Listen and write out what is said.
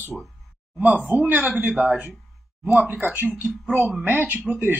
Absurdo. Uma vulnerabilidade num aplicativo que promete proteger.